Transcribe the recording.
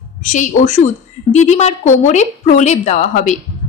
সেই ওষুধ দিদিমার কোমরে প্রলেপ দেওয়া হবে।